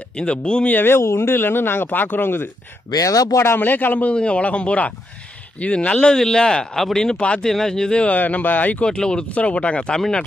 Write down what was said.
இந்த பூமியவே உண்டு இல்லைன்னு நாங்கள் பார்க்குறோங்குது. விதை போடாமலே கிளம்புதுங்க உலகம் பூரா. இது நல்லது இல்லை அப்படின்னு பார்த்து என்ன செஞ்சது, நம்ம ஹைகோர்ட்டில் ஒரு உத்தரவு போட்டாங்க தமிழ்நாட்டில்.